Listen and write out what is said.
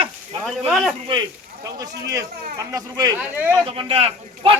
15 रुपये, 20, 1420, 50 रुपये, 1450.